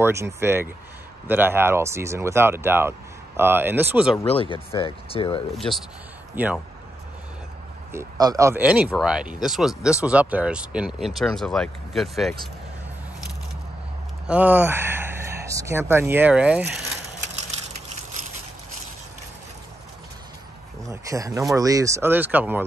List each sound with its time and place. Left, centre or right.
0.0 s speech: centre
4.2 s speech: centre
5.5 s speech: centre
7.9 s speech: centre
14.2 s speech: centre
20.9 s speech: centre